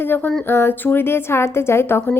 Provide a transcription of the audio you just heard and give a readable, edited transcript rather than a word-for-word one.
যখন ছুরি দিয়ে ছাড়াতে যাই তখনই।